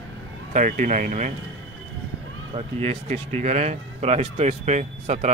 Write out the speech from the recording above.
39 में। बाकी ये इसके स्टिकर हैं। प्राइस तो इस पर 17।